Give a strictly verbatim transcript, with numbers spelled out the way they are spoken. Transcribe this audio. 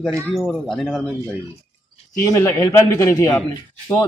करी थी और गांधीनगर में भी करी थी। C M helpline भी करी थी आपने। तो।